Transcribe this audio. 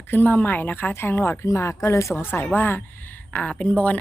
ขึ้นมาใหม่นะคะ แทงหลอดขึ้นมาก็เลยสงสัยว่า เป็นบอน